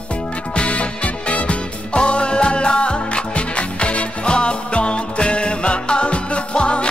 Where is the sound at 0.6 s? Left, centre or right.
Left.